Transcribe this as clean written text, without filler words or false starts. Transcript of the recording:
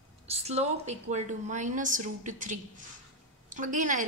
Slope equal to minus root 3. Again I